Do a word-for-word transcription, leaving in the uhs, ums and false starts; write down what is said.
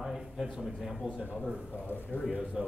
I had some examples in other uh, areas of.